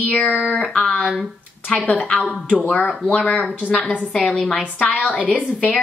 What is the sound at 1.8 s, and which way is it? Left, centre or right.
A woman's voice, left.